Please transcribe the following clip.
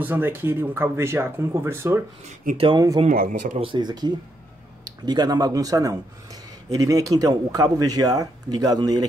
Usando aqui um cabo VGA com um conversor. Então vamos lá, vou mostrar pra vocês aqui. Liga na bagunça não. Ele vem aqui então o cabo VGA ligado nele.